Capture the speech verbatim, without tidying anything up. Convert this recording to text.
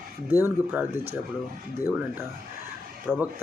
దేవునికి ప్రార్థించినప్పుడు దేవుడంట ప్రవక్త.